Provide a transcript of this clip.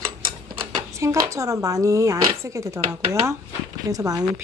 생각처럼 많이 안 쓰게 되더라고요. 그래서 많이